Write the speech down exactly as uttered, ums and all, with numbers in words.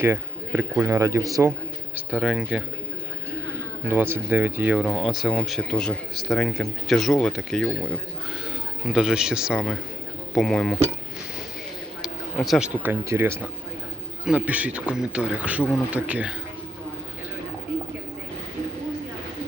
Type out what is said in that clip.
Таке прикольне радівцо стареньке. двадцять дев'ять євро. А це вообще тоже стареньке, тяжеле таке, ё-моё. Даже з часами, по-моєму. Оця штука інтересна. Напишіть в коментарях, що воно таке.